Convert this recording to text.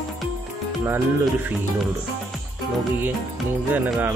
നല്ലൊരു ഫീലുണ്ട്. നോക്കിക്കേ, നിങ്ങൾക്ക് തന്നെ കാണാം.